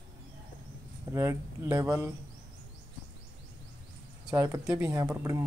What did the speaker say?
Red label चाय पत्ती भी हैं यहाँ पर बड़ी।